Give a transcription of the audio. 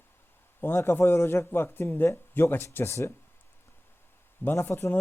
Ona kafa yoracak vaktim de yok açıkçası. Bana faturanı